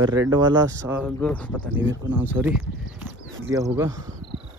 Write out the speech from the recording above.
Red वाला साग पता नहीं मेरे को नाम, सॉरी, लिया होगा।